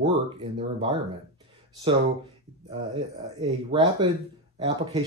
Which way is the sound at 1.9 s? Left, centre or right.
Centre.